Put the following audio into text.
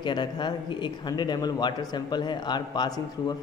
क्या रखा है कि एक 100 ml water sample है are passing through a।